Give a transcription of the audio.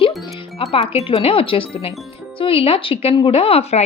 ఆ ప్యాకెట్లోనే వచ్చేస్తున్నాయి. సో ఇలా చికెన్ కూడా ఫ్రై.